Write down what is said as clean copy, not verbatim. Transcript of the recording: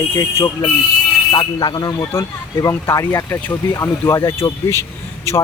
চোখ তাক লাগানোর মতন এবং তারই একটা ছবি আমি 2024 6।